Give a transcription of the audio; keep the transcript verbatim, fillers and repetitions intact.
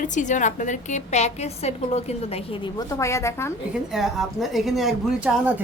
Season আপনাদেরকে package সেটগুলো কিন্তু দেখিয়ে দিব। তো ভাইয়া দেখান। এখানে আপনার এখানে এক ভরি চার আনা।